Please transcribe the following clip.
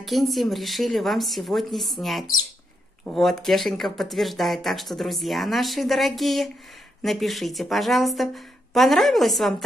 Иннокентием решили вам сегодня снять. Вот, Кешенька подтверждает. Так что, друзья наши дорогие, напишите, пожалуйста, понравилось вам.